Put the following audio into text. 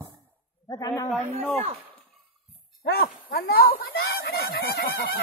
Kano. Kano.